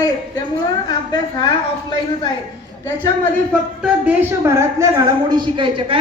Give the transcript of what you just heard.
त्यामुळं अभ्यास हा ऑफलाईनच आहे. त्याच्यामध्ये फक्त देशभरातल्या घडामोडी शिकायच्या. काय?